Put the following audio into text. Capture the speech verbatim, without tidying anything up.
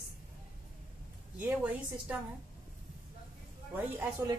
ये वही सिस्टम है, वही आइसोलेटेड।